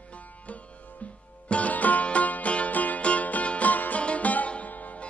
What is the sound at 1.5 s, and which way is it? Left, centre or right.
Music, left.